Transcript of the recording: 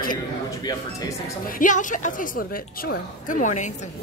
Would you be up for tasting something? Yeah, I'll taste a little bit. Sure. Good morning.